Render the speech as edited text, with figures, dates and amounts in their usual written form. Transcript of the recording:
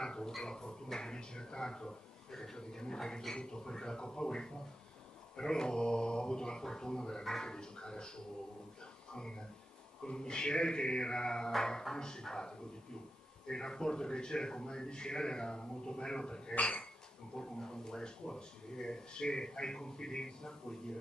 Ho avuto la fortuna di vincere tanto, perché praticamente ho vinto tutto fuori dalla Coppa UEFA, però ho avuto la fortuna veramente di giocare con Michel, che era non simpatico di più, e il rapporto che c'era con me e Michel era molto bello, perché è un po' come quando vai a scuola, se hai confidenza puoi dire.